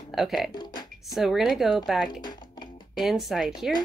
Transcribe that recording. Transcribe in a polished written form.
Okay, so we're gonna go back inside here.